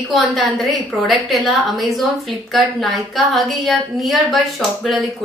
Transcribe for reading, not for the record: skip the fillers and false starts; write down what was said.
ಅಂತ ಅಂದ್ರೆ ಈ ಪ್ರಾಡಕ್ಟ್ ಎಲ್ಲ ಅಮೆಝಾನ್, ಫ್ಲಿಪ್ಕಾರ್ಟ್, ನೈಕಾ ಹಾಗೆ ನಿಯರ್ ಬೈ ಶಾಪ್ಗಳಲ್ಲಿ.